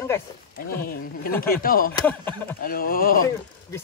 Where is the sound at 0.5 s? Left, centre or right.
Left.